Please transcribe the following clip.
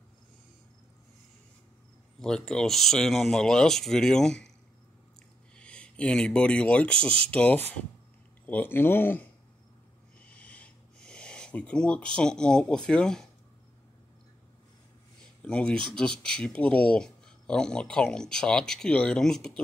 Like I was saying on my last video, anybody likes this stuff, let me know. We can work something out with you. You know, these are just cheap little, I don't want to call them tchotchke items, but